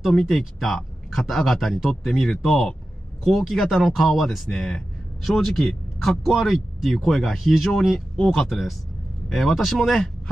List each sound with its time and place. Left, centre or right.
0.2 s a man's voice: centre